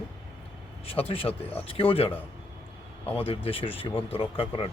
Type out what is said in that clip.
সাথে সাথে আজকেও যারা আমাদের দেশের সীমান্ত রক্ষা করার।